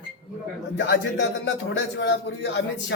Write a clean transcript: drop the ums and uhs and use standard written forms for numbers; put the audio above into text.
अजितदादांना थोड्याच वेळापूर्वी अमित शहा.